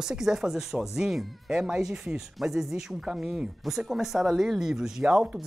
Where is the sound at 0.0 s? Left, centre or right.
Centre.